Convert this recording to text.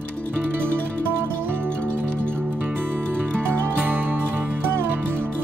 (no speech)